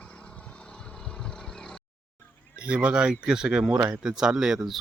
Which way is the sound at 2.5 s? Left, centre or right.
Centre.